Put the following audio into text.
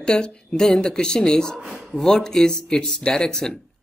Then the question is, what is its direction?